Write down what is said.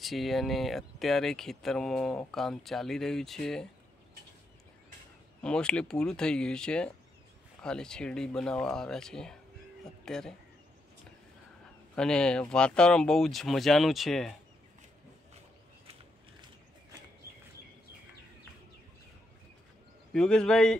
છીએ અને અત્યારે ખેતરમાં કામ ચાલી રહ્યું છે. મોસ્ટલી પૂરું થઈ ગયું છે, ખાલી શેરડી બનાવવા આવ્યા છે અત્યારે. અને વાતાવરણ બહુ જ મજાનું છે. યોગેશભાઈ.